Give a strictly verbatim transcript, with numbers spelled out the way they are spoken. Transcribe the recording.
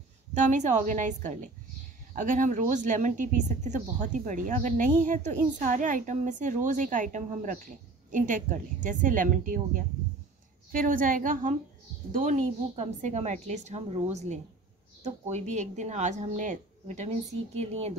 तो हम इसे ऑर्गेनाइज़ कर लें। अगर हम रोज़ lemon tea P सकते तो बहुत ही बढ़िया, अगर नहीं है तो इन सारे आइटम में से रोज़ एक आइटम हम रख लें, इंटेक कर लें। जैसे लेमन टी हो गया, फिर हो जाएगा हम दो नींबू कम से कम एटलीस्ट हम रोज़ लें। तो कोई भी एक दिन आज हमने विटामिन सी के लिए।